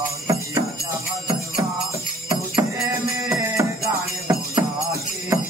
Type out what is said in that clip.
आजा भगवान तुझे मेरे गाने बुलाते।